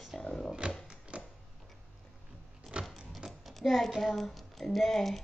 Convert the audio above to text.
Down a little bit. There I go. There.